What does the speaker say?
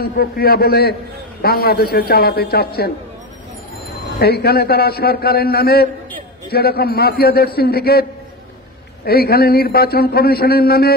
প্রক্রিয়া বলে বাংলাদেশে চালাতে চাচ্ছেন। এইখানে তারা সরকারের নামে যেরকম মাফিয়াদের সিন্ডিকেট, এইখানে নির্বাচন কমিশনের নামে।